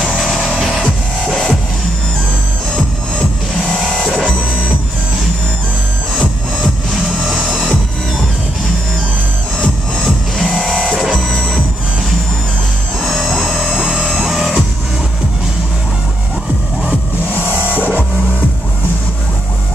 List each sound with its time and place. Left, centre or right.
0.3 s music: centre
3.8 s music: centre
7.4 s music: centre
10.4 s music: centre
13.0 s music: centre
17.7 s music: left